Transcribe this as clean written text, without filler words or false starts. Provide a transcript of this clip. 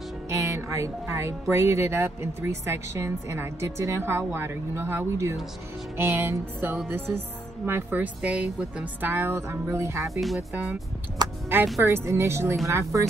And I braided it up in 3 sections and I dipped it in hot water. You know how we do. And so this is my first day with them styled. I'm really happy with them. At first, initially, when I first